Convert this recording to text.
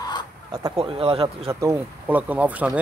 Elas já estão colocando ovos também.